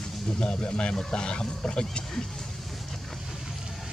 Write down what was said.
ដល់វាម៉ែមកតាមប្រុច។